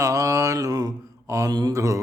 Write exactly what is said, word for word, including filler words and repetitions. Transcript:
আলো অন্ধ।